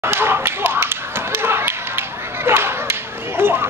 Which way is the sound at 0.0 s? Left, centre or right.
Right.